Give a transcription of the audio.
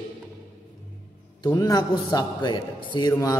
තුන් හකුස් සක්කයට සීරුමා.